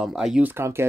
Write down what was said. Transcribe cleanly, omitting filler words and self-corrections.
I use Comcast.